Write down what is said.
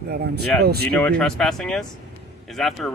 That I'm supposed to do. Do you know what trespassing is? Is after a